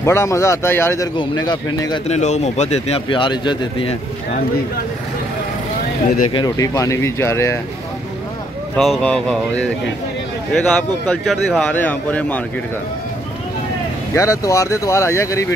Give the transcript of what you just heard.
बड़ा मज़ा आता है यार इधर घूमने का, फिरने का। इतने लोग मोहब्बत देते हैं, प्यार इज्जत देते हैं। हाँ जी, ये देखें, रोटी पानी भी जा रहा है। खाओ खाओ खाओ। ये देखें, एक आपको कल्चर दिखा रहे हैं हम पूरे मार्केट का। यार, इतवार ਦੇ ਇਤਵਾਰ ਆਇਆ करी।